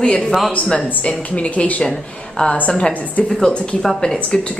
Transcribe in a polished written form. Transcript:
The advancements in communication, sometimes it's difficult to keep up, and it's good to